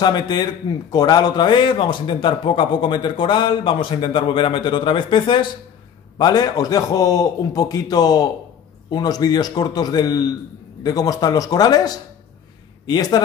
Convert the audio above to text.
A meter coral otra vez, vamos a intentar poco a poco meter coral, vamos a intentar volver a meter otra vez peces, ¿vale? Os dejo un poquito unos vídeos cortos de cómo están los corales. Y esta es